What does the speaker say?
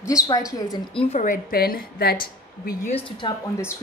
This right here is an infrared pen that we use to tap on the screen.